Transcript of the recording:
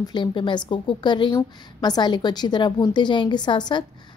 Flame पे मैं इसको कुक कर रही हूँ। मसाले को अच्छी तरह भूनते जाएंगे साथ साथ।